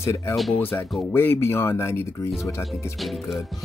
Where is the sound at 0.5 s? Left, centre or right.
Left.